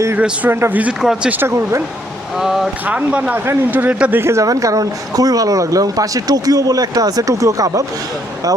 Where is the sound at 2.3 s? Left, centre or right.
Centre.